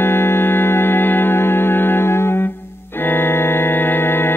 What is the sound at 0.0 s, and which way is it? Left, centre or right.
Music, left.